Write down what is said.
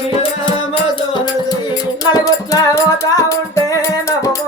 నలుగుట్ల పోతా ఉంటే నవ్వు.